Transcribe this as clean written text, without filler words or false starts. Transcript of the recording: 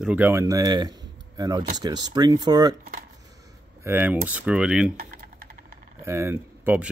It'll go in there, and I'll just get a spring for it, and we'll screw it in, and Bob's.